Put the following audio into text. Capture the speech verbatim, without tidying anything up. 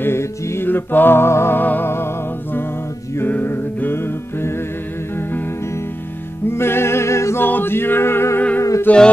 N'est-il pas un Dieu de paix? Mais en Dieu.